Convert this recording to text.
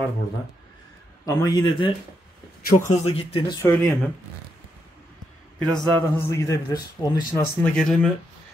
Burada. Ama yine de çok hızlı gittiğini söyleyemem. Biraz daha da hızlı gidebilir. Onun için aslında gerilimi